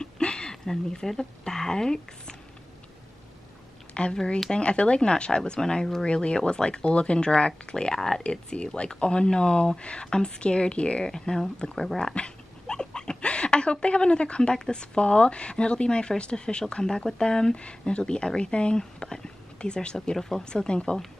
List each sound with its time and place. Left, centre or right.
0.0 s a sound: left
0.5 s speech: centre
4.0 s a woman's voice: left
5.6 s speech: centre
6.0 s a woman's voice: left
7.2 s speech: left
8.2 s a woman's voice: left
11.1 s speech: left
12.0 s dog: left
13.2 s a woman's voice: left
17.6 s a woman's voice: left
18.8 s speech: centre
20.2 s speech: centre
20.4 s speech: left